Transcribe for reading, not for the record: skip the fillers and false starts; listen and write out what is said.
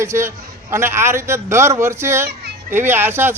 છે અને આ રીતે દર વર્ષે એવી આશા.